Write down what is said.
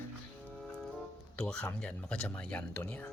ตัวค้ำยันมันก็จะมายันตัวเนี้ย